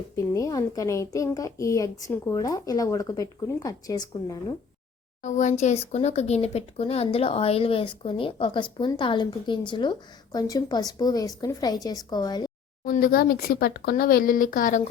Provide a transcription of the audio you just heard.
చెప్పింది. అందుకని అయితే ఇంకా ఈ ఎగ్స్ని కూడా ఇలా ఉడకబెట్టుకుని కట్ చేసుకున్నాను. స్టవ్ ఆన్ చేసుకుని ఒక గిన్నె పెట్టుకుని అందులో ఆయిల్ వేసుకుని ఒక స్పూన్ తాలింపు గింజలు, కొంచెం పసుపు వేసుకుని ఫ్రై చేసుకోవాలి. ముందుగా మిక్సీ పట్టుకున్న వెల్లుల్లి కారం.